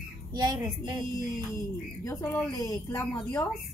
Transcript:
Y hay respeto. Y yo solo le clamo a Dios.